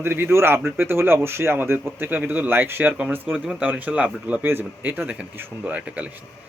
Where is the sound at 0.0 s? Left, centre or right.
Right.